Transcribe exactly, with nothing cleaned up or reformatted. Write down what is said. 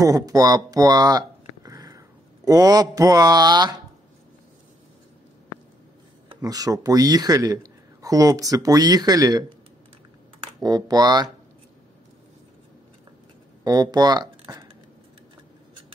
Опа-па. Опа! Ну що, поїхали? Хлопці, поїхали? Опа. Опа.